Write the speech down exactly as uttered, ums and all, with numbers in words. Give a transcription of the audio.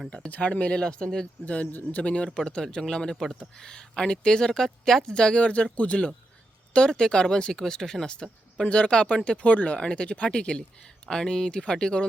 म्हणतात. झाड मेलेलं असतं आणि ते ज जमिनीवर पडतं, जंगलामध्ये पडतं आणि ते जर का त्याच जागेवर जर कुजलं तर ते कार्बन सिक्वेस्ट्रेशन असतं. पण जर का आपण ते फोडलं आणि त्याची फाटी केली आणि ती फाटी करून.